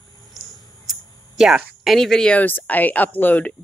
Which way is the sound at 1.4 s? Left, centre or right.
Centre.